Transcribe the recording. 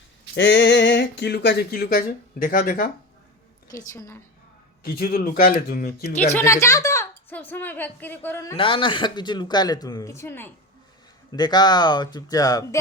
এ এ, এ, কি লুকাছো, কি লুকাছো? দেখাও দেখাও। কিছু না। কিছু তো লুকালে তুমি, কি লুকালে? কিছু না, যাও তো, সব সময় ব্যাকরি করো না। না না, কিছু লুকালে তুমি। কিছু নাই। দেখাও চুপচাপ।